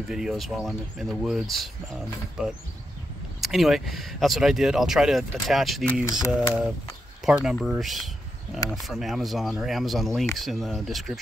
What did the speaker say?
Videos while I'm in the woods. But anyway, that's what I did. I'll try to attach these part numbers from Amazon or Amazon links in the description.